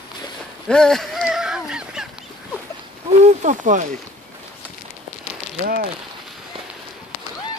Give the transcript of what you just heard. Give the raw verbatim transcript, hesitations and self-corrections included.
É. Uh, papai. Vai.